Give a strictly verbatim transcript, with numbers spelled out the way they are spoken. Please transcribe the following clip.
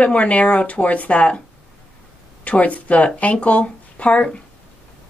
Bit more narrow towards that, towards the ankle part.